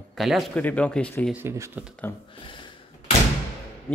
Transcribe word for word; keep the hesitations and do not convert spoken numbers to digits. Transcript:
Коляску ребенка, если есть, или что-то там.